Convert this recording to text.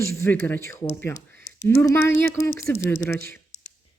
Wygrać, chłopia. Normalnie jak on chce wygrać.